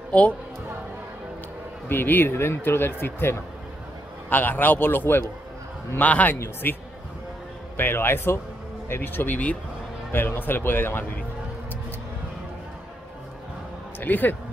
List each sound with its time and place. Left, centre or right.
1.9 s a man's voice: left
6.4 s speech: left
10.1 s speech: left
13.9 s speech: left